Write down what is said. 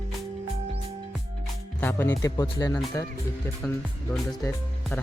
तर आपण इथे पोचल्यानंतर इथे पण दोन रस्ते आहेत. तर.